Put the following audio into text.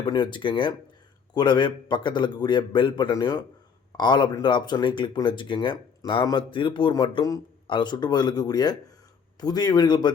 பண்ணி வச்சுக்கோங்க. கூடவே பக்கத்தில் இருக்கக்கூடிய பெல் பட்டனையும் ஆல் அப்படின்ற ஆப்ஷனையும் கிளிக் பண்ணி வச்சுக்கோங்க. நாம் திருப்பூர் மற்றும் அதை சுற்றுப்பகுதியில் இருக்கக்கூடிய புதிய வீடுகள் பற்றி.